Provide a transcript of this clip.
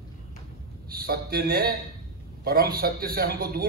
सत्य ने, परम सत्य से हमको दूर।